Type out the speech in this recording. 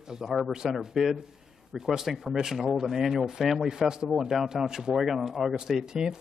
Of the HarborCenter bid, requesting permission to hold an annual family festival in downtown Sheboygan on August 18th.